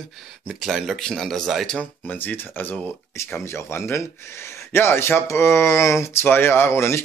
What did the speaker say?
Mit kleinen Löckchen an der Seite. Man sieht also, ich kann mich auch wandeln. Ja, ich habe 2 Jahre oder nicht